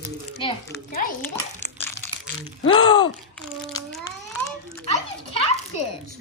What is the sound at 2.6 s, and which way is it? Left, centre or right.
Speech, centre.